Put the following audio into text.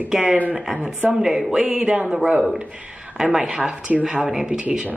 Again, and that someday, way down the road, I might have to have an amputation.